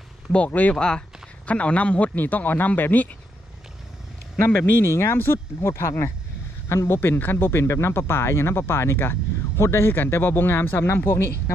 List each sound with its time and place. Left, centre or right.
0.3 s a man's voice: left
0.7 s speech: centre
1.4 s a man's voice: left
4.5 s speech: left
7.0 s speech: left
7.6 s speech: left
7.9 s speech: left